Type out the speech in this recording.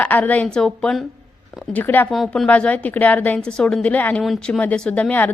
अर्धा inch open, जिकडे आपण ओपन बाजू आहे तिकडे अर्धा इंच सोडून दिले आणि उंचीमध्ये सुद्धा मी अर्धा.